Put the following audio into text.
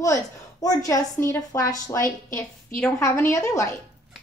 Woods, or just need a flashlight if you don't have any other light.